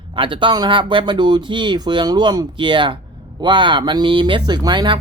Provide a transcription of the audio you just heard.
อาจจะต้องนะครับแวบมาดูที่เฟืองร่วมเกียร์ว่ามันมีเม็ดสึกไหมนะครับ